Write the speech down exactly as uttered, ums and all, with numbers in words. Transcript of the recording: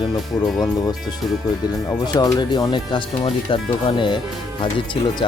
জন্য পুরো বন্দোবস্ত শুরু করে দিলেন। অবশ্য অলরেডি অনেক কাস্টমারই তার দোকানে হাজির ছিল চা।